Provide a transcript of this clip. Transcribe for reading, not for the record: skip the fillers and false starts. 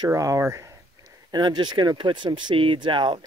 Hour, and I'm just going to put some seeds out.